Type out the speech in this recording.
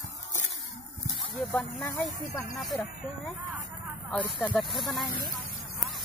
ये बन्हना है, इसी बन्हना पे रखते हैं और इसका गट्ठर बनाएंगे।